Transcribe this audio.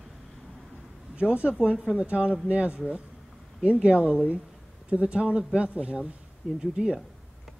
Joseph went from the town of Nazareth in Galilee to the town of Bethlehem in Judea.